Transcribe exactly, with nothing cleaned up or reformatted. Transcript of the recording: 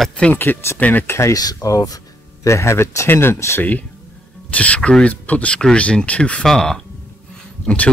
I think it's been a case of they have a tendency to screw, put the screws in too far until